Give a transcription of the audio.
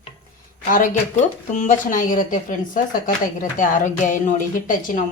ಆರೋಗ್ಯಕ್ಕೂ ತುಂಬ ಚೆನ್ನಾಗಿರುತ್ತೆ ಫ್ರೆಂಡ್ಸ್, ಸಖತ್ತಾಗಿರುತ್ತೆ ಆರೋಗ್ಯ. ನೋಡಿ, ಹಿಟ್ಟು ಹಚ್ಚಿ ನಾವು.